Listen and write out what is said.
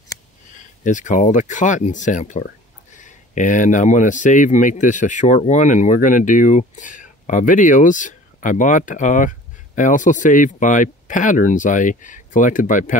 It's called a cotton sampler. And I'm going to save and make this a short one, and we're going to do videos. I bought, I also saved by patterns. I collected by patterns.